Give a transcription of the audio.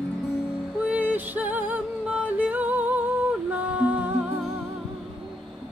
为什么流浪？